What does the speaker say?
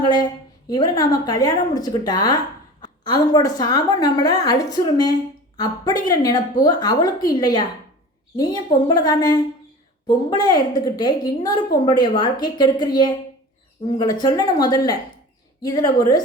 இவரை நாம் கல்யாணம் முடிச்சுக்கிட்டா அவங்களோட சாபம் நம்மளை அழிச்சிருமே அப்படிங்கிற நினப்பு அவளுக்கு இல்லையா? நீயும் பொம்பளை தானே, பொம்பளையாக இருந்துக்கிட்டே இன்னொரு பொம்பளைய வாழ்க்கையை கெடுக்கிறியே. உங்களை சொல்லணும் முதல்ல. இதில் ஒரு